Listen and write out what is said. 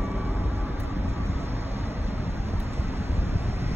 (no speech)